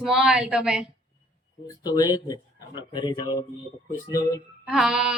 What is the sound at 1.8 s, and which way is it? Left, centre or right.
Speech, centre.